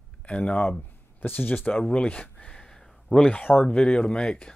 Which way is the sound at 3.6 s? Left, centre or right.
Centre.